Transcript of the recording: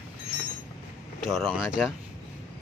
Dorong aja.